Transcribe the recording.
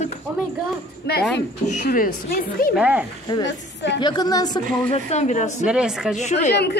Oh my god. Ben. Şuraya sık. Ben. Evet. Yakından sıkma, uzaktan biraz sık. Nereye sıkacağım? Şuraya.